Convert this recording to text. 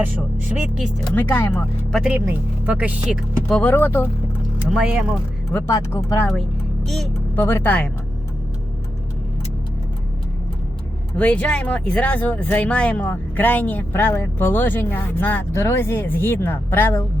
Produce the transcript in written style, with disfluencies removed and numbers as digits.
Першу швидкість, вмикаємо потрібний показчик повороту, в моєму випадку правий, і повертаємо. Виїжджаємо і зразу займаємо крайнє праве положення на дорозі згідно правил.